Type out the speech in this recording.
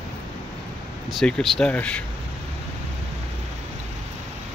And secret stash.